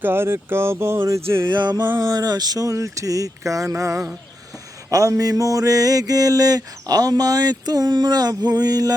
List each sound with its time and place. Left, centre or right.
0.0 s speech: right
1.5 s music: right
2.0 s speech: right
4.9 s mantra: right